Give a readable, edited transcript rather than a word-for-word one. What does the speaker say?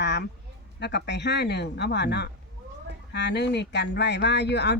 3 แล้วก็ไป51เนาะพ่อเนาะ51นี่กันไว้ว่าอยู่เอา